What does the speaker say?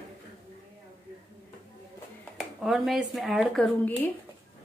और मैं इसमें ऐड करूँगी।